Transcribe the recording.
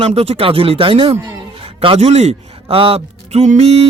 নামটা হচ্ছে কাজলি, তাই না? কাজলি, তুমি